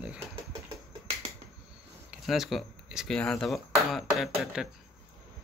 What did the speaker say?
देखिए कितना इसको यहाँ दबा, टट टट टट।